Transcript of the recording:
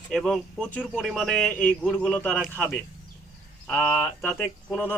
এবং প্রচুর পরিমাণে এই গুড়গুলো তারা খাবে। তাতে কোনো।